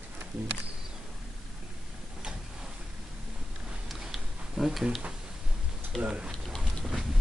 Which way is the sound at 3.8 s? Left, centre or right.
Centre.